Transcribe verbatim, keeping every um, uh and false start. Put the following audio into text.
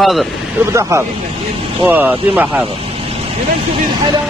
حاضر، rebda حاضر. واه، ديما حاضر. ديما نشوف الحالة.